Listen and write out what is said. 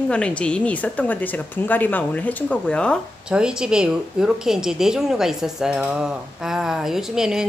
거는 이제 이미 있었던 건데 제가 분갈이만 오늘 해준 거고요. 저희 집에 요렇게 이제 네 종류가 있었어요. 아, 요즘에는.